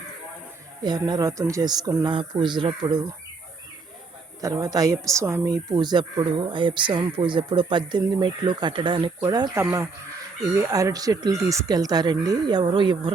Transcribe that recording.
ఎవరన్నా వ్రతం చేసుకున్న పూజలప్పుడు, తర్వాత అయ్యప్ప స్వామి పూజప్పుడు 18 మెట్లు కట్టడానికి కూడా తమ ఇవి అరటి చెట్లు తీసుకెళ్తారండి. ఎవరు ఇవ్వరు.